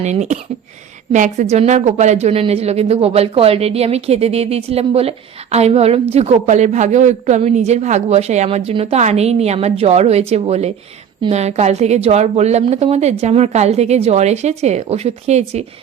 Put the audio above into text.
আনেনি, ম্যাক্সের জন্য আর গোপালের জন্য এনেছিল, কিন্তু গোপালকে অলরেডি আমি খেতে দিয়ে দিয়েছিলাম বলে আমি ভাবলাম যে গোপালের ভাগেও একটু আমি নিজের ভাগ বসাই, আমার জন্য তো আনেইনি, আমার জ্বর হয়েছে বলে। কাল থেকে জ্বর, বললাম না তোমাদের যে আমার কাল থেকে জ্বর এসেছে, ওষুধ খেয়েছি।